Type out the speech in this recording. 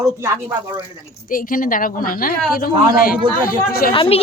এইখানে দাঁড়াবো না, না কিরকম মানে। আমি।